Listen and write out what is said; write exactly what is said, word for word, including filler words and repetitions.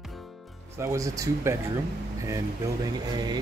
So that was a two bedroom in Building A.